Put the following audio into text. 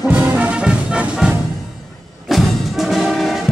(no speech)